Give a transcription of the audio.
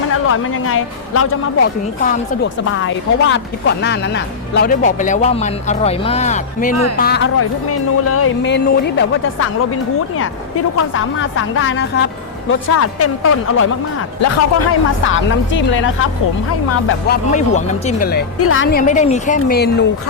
มันอร่อยมันยังไง เราจะมาบอกถึงความสะดวกสบาย เพราะว่าคลิปก่อนหน้านั้นน่ะ เราได้บอกไปแล้วว่ามันอร่อยมาก เมนูปลาอร่อยทุกเมนูเลย เมนูที่แบบว่าจะสั่งโรบินฮูดเนี่ยที่ทุกคนสามารถสั่งได้นะครับ รสชาติเต็มต้นอร่อยมากๆ แล้วเขาก็ให้มา 3 น้ำจิ้มเลยนะครับผมให้มาแบบว่าไม่ห่วงน้ำจิ้มกันเลย ที่ร้านเนี่ยไม่ได้มีแค่เมนูข้